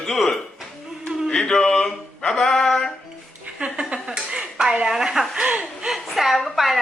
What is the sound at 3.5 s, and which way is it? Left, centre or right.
Dishes, centre.